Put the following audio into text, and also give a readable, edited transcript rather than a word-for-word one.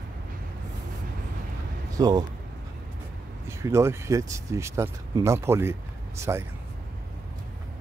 So, ich will euch jetzt die Stadt Napoli zeigen.